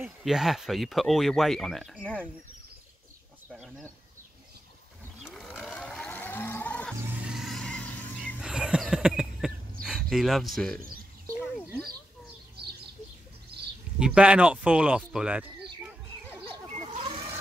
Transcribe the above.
You heifer, you put all your weight on it. No, that's better, isn't it? He loves it. You better not fall off, Bullhead.